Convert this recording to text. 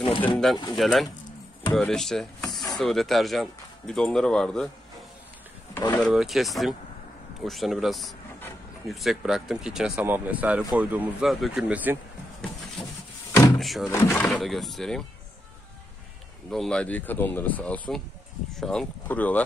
Otelinden gelen böyle işte sıvı deterjan bidonları vardı. Onları böyle kestim. Uçlarını biraz yüksek bıraktım ki içine saman vesaire koyduğumuzda dökülmesin. Şöyle bunları göstereyim. Dolunay da yıkadı onları sağ olsun. Şu an kuruyorlar.